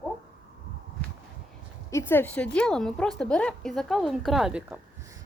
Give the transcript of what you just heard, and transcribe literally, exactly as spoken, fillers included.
Оп. І це все діло ми просто беремо і закалуємо крабиком.